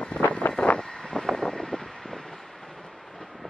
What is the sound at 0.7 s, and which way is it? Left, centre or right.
Vehicle, centre.